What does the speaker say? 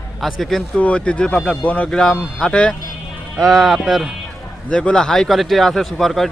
আজকে কিন্তু ঐতিহ্য আপনার বনগ্রাম হাটে আপনার যেগুলো হাই কোয়ালিটি আছে, সুপার কোয়ালিটি।